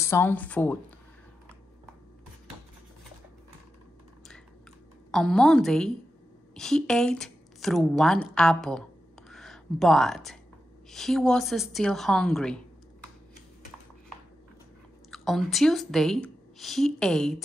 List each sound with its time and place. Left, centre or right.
0.0 s a woman's voice: centre
5.1 s a woman's voice: centre
9.3 s a sound: centre
10.9 s a woman's voice: centre
15.0 s speech: centre